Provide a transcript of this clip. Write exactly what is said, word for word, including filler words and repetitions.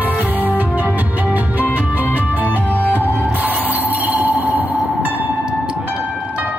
(no speech)